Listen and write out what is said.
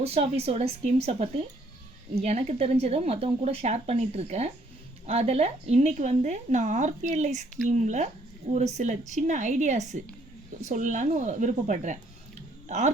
Post ஆஃபீஸோட ஸ்கீம்ஸை பற்றி எனக்கு தெரிஞ்சதை மற்றவங்க கூட ஷேர் பண்ணிகிட்ருக்கேன். அதில் இன்றைக்கி வந்து நான் ஆர்பிஎல்ஐ ஸ்கீமில் ஒரு சில சின்ன ஐடியாஸு சொல்லலான்னு விருப்பப்படுறேன்.